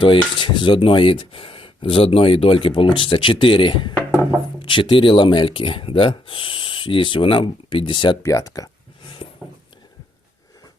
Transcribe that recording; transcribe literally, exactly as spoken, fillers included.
Тобто з одної, з одної дольки вийде чотири, чотири ламельки. Да? Якщо вона п'ятдесят п'ять.